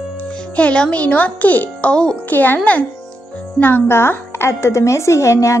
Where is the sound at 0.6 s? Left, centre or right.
Centre.